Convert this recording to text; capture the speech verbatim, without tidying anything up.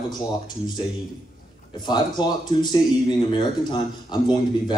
O'clock Tuesday evening. At five o'clock Tuesday evening, American time, I'm going to be back.